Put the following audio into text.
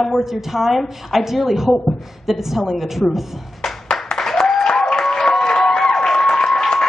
Worth your time. I dearly hope that it's telling the truth.